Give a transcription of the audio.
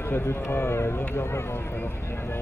Qui a 2-3 longueurs d'avance alors.